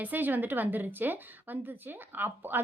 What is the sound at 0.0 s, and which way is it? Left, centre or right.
A woman's voice, right.